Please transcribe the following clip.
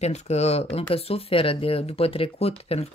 Pentru că încă suferă după trecut, pentru